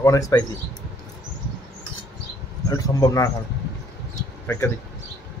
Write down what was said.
অনেক স্পাইসি, সম্ভব না এখন। রেখে দিই।